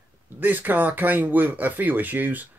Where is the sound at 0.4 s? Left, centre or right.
Right.